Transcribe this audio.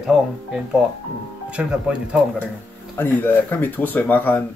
Tho ang kein pawh thenkhat pawh i ni tho ang ka ring. Ani le khami thu sawi hma khan.